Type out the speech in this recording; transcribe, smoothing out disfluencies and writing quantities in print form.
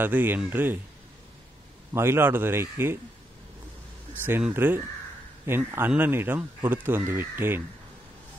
என்று மயிலாடுதுறைக்கு சென்று என் அண்ணனிடம் கொடுத்து வந்துவிட்டேன்.